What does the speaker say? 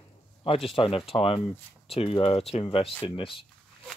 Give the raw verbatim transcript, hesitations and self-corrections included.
I just don't have time to, uh, to invest in this.